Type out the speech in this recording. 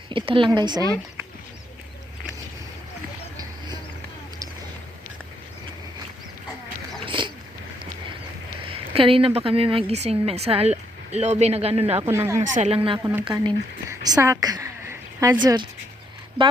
Ito lang guys, ayan. Kanina ba kami magising sa loob, nag-ano na ako ng salang na ako ng kanin. Sak. Hazur.